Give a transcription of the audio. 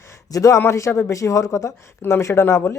যদিও আমার হিসাবে বেশি হওয়ার কথা, কিন্তু আমি সেটা না বলি।